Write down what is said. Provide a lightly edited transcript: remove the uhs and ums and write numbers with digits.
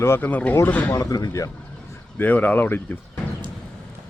ചിലവാക്കുന്ന road നിർമ്മാണത്തിന് വേണ്ടിയാണ്. ഇതേ ഒരാളവിടെ ഇരിക്കുന്നു.